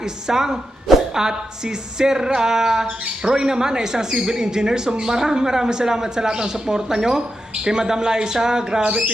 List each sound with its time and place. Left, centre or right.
0.0 s speech: centre